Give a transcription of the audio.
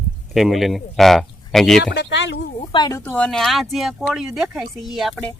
ફેમિલીની. હા, આપણે કાલ ઉપાડ્યું હતું અને આ જે કોળિયું દેખાય છે એ આપણે.